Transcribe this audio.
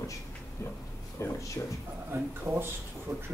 Yeah. Which church. And cost for